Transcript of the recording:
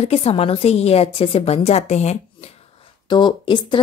के सामानों से ये अच्छे से बन जाते हैं। तो इस तरह।